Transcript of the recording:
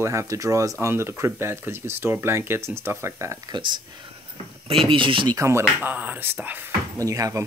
Have the drawers under the crib bed because you can store blankets and stuff like that, because babies usually come with a lot of stuff when you have them.